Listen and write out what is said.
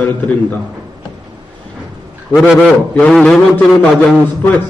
드립니다. 올해로 14번째를 맞이하는 스포엑스.